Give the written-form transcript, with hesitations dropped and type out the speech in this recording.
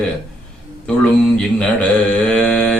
தொழும் இன்னட.